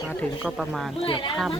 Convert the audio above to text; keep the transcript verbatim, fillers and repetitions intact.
มาถึงก็ประมาณเกือบค่ำ